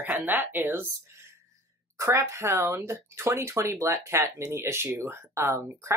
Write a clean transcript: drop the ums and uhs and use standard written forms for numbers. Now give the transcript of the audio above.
And that is Crap Hound 2020 Black Cat mini issue.